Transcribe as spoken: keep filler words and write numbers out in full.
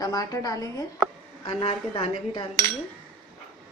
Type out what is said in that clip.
टमाटर डालेंगे, अनार के दाने भी डाल देंगे।